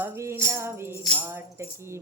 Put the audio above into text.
નવી નવી મટકી.